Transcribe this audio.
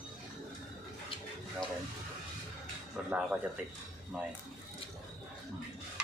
ครับผม รถลาก็จะติดหน่อย